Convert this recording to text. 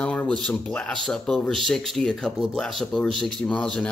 Hour with some blasts up over 60, a couple of blasts up over 60 miles an